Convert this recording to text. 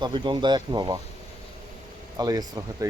Ta wygląda jak nowa, ale jest trochę tej.